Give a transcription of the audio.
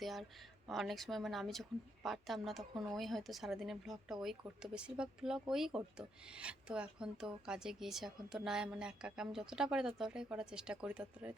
আর অনেক সময় মানে আমি যখন পারতাম না তখন ওই হয়তো সারাদিনের ভ্লগটা ওই করতো, বেশিরভাগ ভ্লগ ওই করতো। তো এখন তো কাজে গিয়েছে, এখন তো না, মানে একা একা আমি যতটা পারি ততটাই করার চেষ্টা করি, ততটাই।